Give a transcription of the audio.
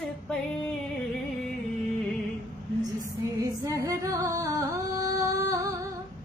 पर जिसे ज़हरा।